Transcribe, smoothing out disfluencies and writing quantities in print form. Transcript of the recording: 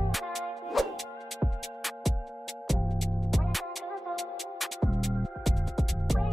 (no speech)